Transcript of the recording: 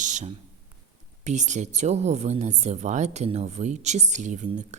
Після цього ви називаєте новий числівник.